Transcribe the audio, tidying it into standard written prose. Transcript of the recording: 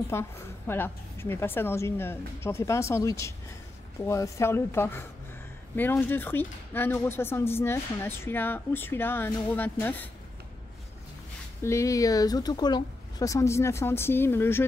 Pain. Voilà, je mets pas ça dans une... J'en fais pas un sandwich pour faire le pain. Mélange de fruits, 1,79 €. On a celui-là ou celui-là à 1,29 €. Les autocollants, 79 centimes. Le jeu